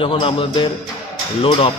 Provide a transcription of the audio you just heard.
যখন আমাদের load of.